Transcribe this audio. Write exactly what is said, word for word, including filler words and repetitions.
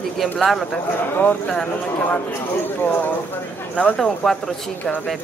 Di gamblarlo perché una porta non ho chiamato Filippo una volta con quattro o cinque, vabbè.